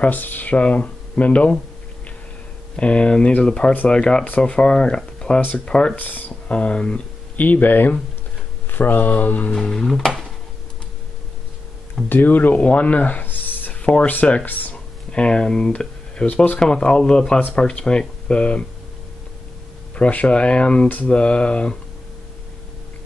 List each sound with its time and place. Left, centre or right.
0.0 s speech: left
2.7 s speech: left
5.9 s speech: left
6.5 s speech: left
7.3 s speech: left
9.5 s speech: centre
12.1 s speech: left
12.6 s a sound: left
14.0 s speech: left
15.1 s speech: centre
20.0 s speech: left